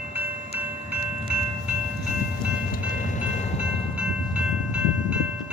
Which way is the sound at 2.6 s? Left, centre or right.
Left.